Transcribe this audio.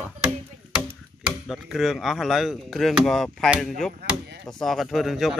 គេដុតគ្រឿងអស់ឥឡូវគ្រឿងក៏ផែនឹងយប់តសក៏ធ្វើនឹងយប់។